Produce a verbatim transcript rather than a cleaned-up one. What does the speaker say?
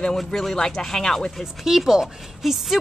and would really like to hang out with his people. He's super